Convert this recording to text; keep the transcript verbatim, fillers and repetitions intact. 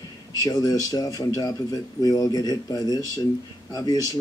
Show their stuff. On top of it, we all get hit by this, and obviously.